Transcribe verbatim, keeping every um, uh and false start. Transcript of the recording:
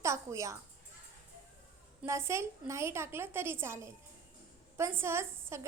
टाकूया. नसेल नाही टाकलं तरी चालेल, पण सहज सगळ्या.